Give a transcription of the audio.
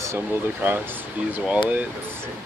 Stumbled across these wallets.